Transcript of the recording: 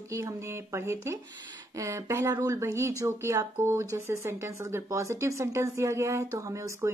कि हमने पढ़े थे। पहला रूल वही जो कि आपको जैसे सेंटेंस अगर पॉजिटिव सेंटेंस दिया गया है तो हमें उसको।